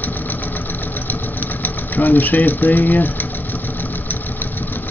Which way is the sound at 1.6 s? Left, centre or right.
Left.